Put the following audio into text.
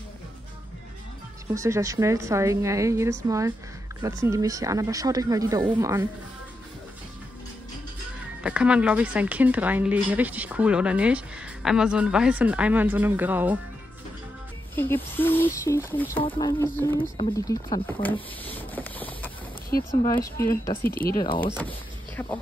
Ich muss euch das schnell zeigen, ey. Jedes Mal glotzen die mich hier an. Aber schaut euch mal die da oben an. Da kann man, glaube ich, sein Kind reinlegen. Richtig cool, oder nicht? Einmal so in weiß und einmal in so einem Grau. Hier gibt's Mini-Schäfchen. Schaut mal, wie süß. Aber die glitzern voll. Hier zum Beispiel, das sieht edel aus. Ich habe auch